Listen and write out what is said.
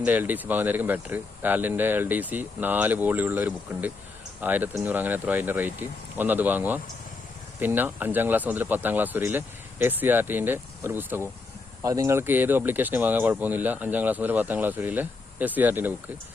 LDC വാങ്ങുന്നതായിരിക്കും better. ടാലൻറ്റിന്റെ LDC 4 വോളിയുള്ള ഒരു ബുക്കുണ്ട്, 1500 അങ്ങനെ എത്ര അതിന്റെ റേറ്റ്. ഒന്നത് വാങ്ങുക. പിന്നെ 5ാം ക്ലാസ് മുതൽ 10ാം ക്ലാസ് വരെയിലെ SCERTന്റെ ഒരു പുസ്തകവും, അത് നിങ്ങൾക്ക് ഏത് പബ്ലിക്കേഷനും വാങ്ങാൻ കുഴപ്പമൊന്നുമില്ല. 5ാം ക്ലാസ് മുതൽ 10ാം ക്ലാസ് വരെയിലെ SCERTന്റെ ബുക്ക്.